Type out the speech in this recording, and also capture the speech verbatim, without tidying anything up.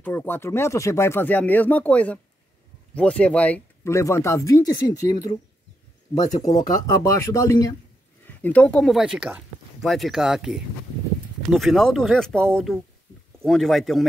Por quatro metros, você vai fazer a mesma coisa. Você vai levantar vinte centímetros, vai se colocar abaixo da linha. Então, como vai ficar? Vai ficar aqui no final do respaldo, onde vai ter um